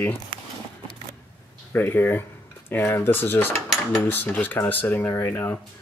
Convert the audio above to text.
Right here. And this is just loose and just kind of sitting there right now.